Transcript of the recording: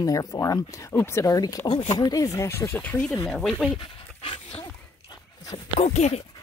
There for him. Oops, it already, oh, there it is, Ash. There's a treat in there. Wait, wait. So go get it.